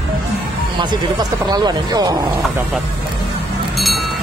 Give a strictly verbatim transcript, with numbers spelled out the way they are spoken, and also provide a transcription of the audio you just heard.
Masih dilepas keterlaluan ini. Oh, dapat.